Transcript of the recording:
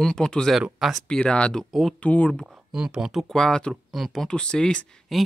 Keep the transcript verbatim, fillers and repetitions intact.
um ponto zero aspirado ou turbo, um ponto quatro, um ponto seis,